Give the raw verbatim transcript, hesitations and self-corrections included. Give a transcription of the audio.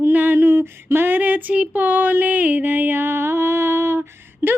నన్ను మరచిపోలేదయా.